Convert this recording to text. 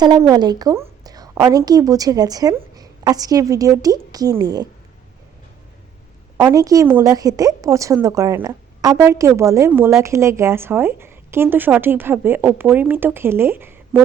আসসালামু আলাইকুম। অনেকেই বুঝে গেছেন আজকের ভিডিওটি কী নিয়ে। অনেকেই মূলা খেতে পছন্দ করে না, আবার কেউ বলে মূলা খেলে গ্যাস হয়, কিন্তু সঠিকভাবে ও পরিমিত খেলে।